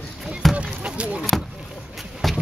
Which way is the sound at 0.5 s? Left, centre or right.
Right.